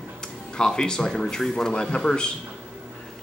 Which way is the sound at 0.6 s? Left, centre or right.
Centre.